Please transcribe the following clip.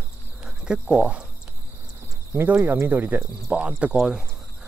結構緑は緑でバーンってこう。